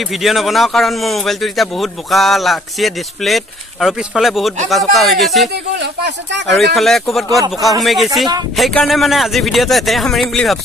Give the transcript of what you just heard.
Video নবনাওঁ, কাৰণ মোৰ মোবাইলটোত এতিয়া বহুত বোকা লাগছে ডিছপ্লেত আৰু পিছফালে বহুত বোকা চোকা হৈ গৈছে আৰু ইফালে ক'ৰবাত ক'ৰবাত বোকা সোমাই গৈছে। সেইকাৰণে মানে আজি ভিডিঅ'টো এটাই সামৰিম বুলি ভাবছো।